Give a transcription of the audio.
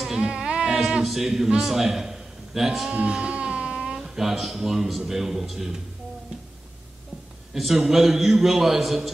As their Savior Messiah. That's who God's shalom is available to. And so whether you realize it